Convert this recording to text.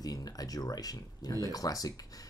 Within a duration. You know, the classic.